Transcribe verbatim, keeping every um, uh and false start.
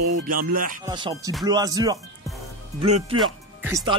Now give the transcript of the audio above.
Bien mleh. Là, je suis un petit bleu azur, bleu pur, cristal.